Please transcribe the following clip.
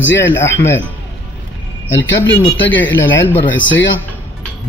توزيع الأحمال. الكابل المتجه إلى العلبة الرئيسية.